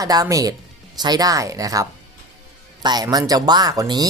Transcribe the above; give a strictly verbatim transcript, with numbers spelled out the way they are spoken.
Damage ใช้ได้นะครับ แต่มันจะบ้ากว่านี้